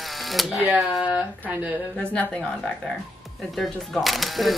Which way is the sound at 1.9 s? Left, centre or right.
Centre.